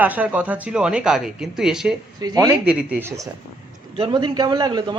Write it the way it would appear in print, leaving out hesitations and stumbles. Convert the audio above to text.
আসার কথা ছিল অনেক আগে, কিন্তু এসে অনেক দেরিতে এসেছে। জন্মদিন কেমন লাগলো তোমার?